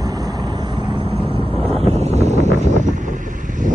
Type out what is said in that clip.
(no speech)